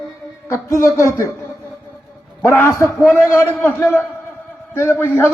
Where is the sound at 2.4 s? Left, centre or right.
Left.